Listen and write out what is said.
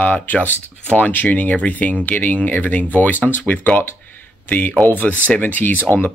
Just fine-tuning everything, getting everything voiced. We've got the Olver 70s on the